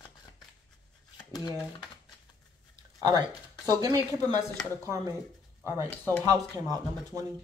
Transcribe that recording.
Yeah. All right. So give me a keep a message for the karmic. All right. So house came out, number 20.